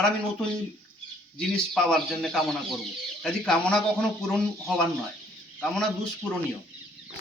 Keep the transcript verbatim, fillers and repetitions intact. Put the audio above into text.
আমি নতুন জিনিস পাওয়ার জন্য কামনা করব। কাজে কামনা কখনো পূরণ হওয়ার নয়, কামনা দুষ্পূরণীয়।